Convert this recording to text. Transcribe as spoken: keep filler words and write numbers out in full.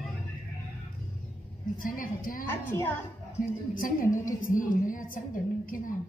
Mình sáng này học cha. Mình sáng là nó tôi gì, nó sáng là nó kia nào.